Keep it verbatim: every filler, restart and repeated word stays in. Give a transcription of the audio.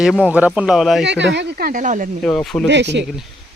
हे मोगरा पण लावला इकडं. कांड्या लावल्यात मी. हे बघा, फुलं किती निघली.